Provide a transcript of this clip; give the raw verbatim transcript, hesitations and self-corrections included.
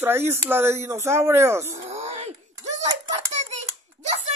Isla de dinosaurios. Ay, yo soy parte de... Yo soy.